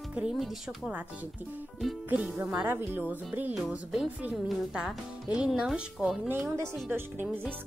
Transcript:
Creme de chocolate, gente, incrível, maravilhoso, brilhoso, bem firminho, tá? Ele não escorre, nenhum desses dois cremes.